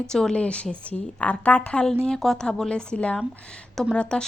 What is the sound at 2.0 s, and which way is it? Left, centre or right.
Speech, centre.